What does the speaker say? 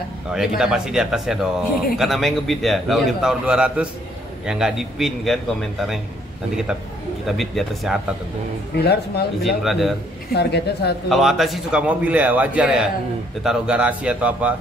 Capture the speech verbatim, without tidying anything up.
Oh ya, kita pasti di atasnya dong. Kan namanya ngebit ya. Kalau Iya. kita taruh dua ratus ya nggak dipin kan komentarnya. Nanti kita kita bit di atasnya Atta tentu. Bilar semalam bilang, izin brother. Targetnya satu. Kalau Atta sih suka mobil ya, wajar ya. Iya. Ditaruh garasi atau apa.